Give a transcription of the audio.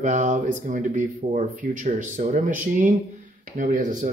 Valve is going to be for future soda machine. Nobody has a soda.